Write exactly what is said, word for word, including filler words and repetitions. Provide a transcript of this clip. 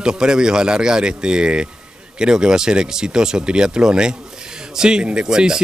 Previos a alargar este, creo que va a ser exitoso triatlón, ¿eh? Sí, sí, sí.